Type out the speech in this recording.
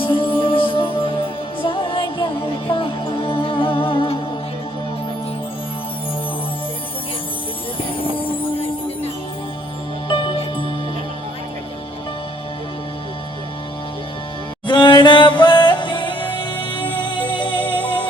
Ganpati.